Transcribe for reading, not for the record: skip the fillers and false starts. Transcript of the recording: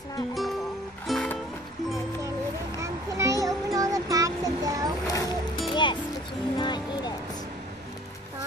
Not edible. I can't eat it. Can I open all the packs of dough? Yes, but you cannot eat it.